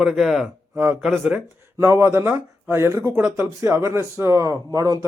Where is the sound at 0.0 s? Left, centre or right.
Centre.